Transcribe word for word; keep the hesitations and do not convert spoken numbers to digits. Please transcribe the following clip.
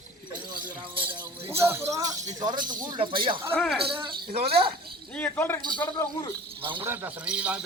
குபேரபுரம். நீ சொல்றது ஊருடா பையா. நீ சொல்றது நீங்க சொல்ற இப்ப சொல்றது ஊரு. நான் கூட பேசுறேன், நீ வாங்க.